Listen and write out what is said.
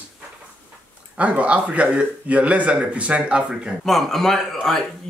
I go Africa, you're less than 1% African. Mum, am I?